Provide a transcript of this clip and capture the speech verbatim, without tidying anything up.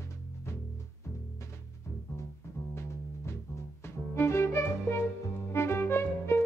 (no speech)